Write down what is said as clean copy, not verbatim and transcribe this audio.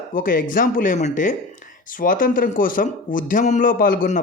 ఒక ఎగ్జాంపుల్ ఏమంటే, స్వాతంత్రం కోసం ఉద్యమంలో పాల్గొన్న.